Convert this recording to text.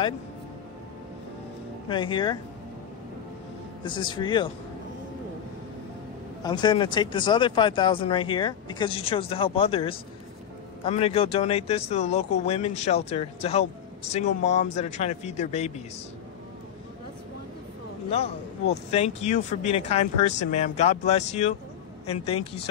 Right here. This is for you. I'm going to take this other 5,000 right here because you chose to help others. I'm going to go donate this to the local women's shelter to help single moms that are trying to feed their babies. That's wonderful. No, well, thank you for being a kind person, ma'am. God bless you, and thank you so